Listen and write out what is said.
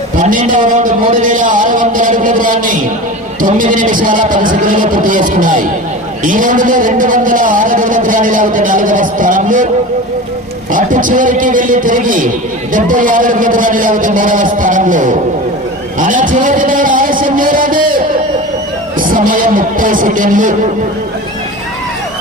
12వ round 3600 అడుగుల దూరాన్ని 9 నిమిషాల 10 సెకండ్లలో పూర్తి చేసుకున్నాయి. ఈ రౌండ్లో 206 అడుగుల దూరాన్ని లాగితే నాలుగవ స్థానంలో, అటు చివరికి వెళ్లి తిరిగి 76 అడుగుల దూరాన్ని లాగితే మూడవ స్థానంలో. అలా చివరి ఆలస్యం లేదు. సమయం 30 సెకండ్లు.